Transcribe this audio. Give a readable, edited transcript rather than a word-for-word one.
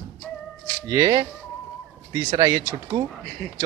ये तीसरा ये छुटकू।